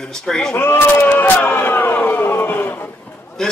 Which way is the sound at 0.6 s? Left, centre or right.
Left.